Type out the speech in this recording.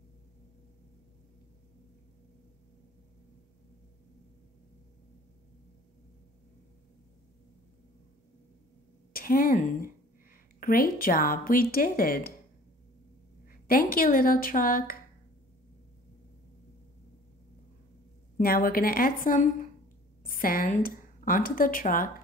10. Great job, we did it. Thank you, little truck. Now we're going to add some sand onto the truck.